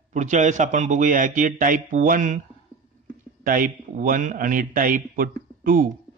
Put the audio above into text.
पुढच्या वेळेस आपण बघूया की टाईप 1 आणि टाईप 2.